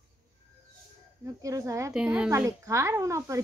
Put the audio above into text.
No quiero saber, porque me vale caro una operación.